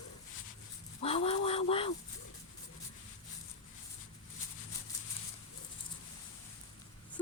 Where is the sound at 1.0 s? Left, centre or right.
Centre.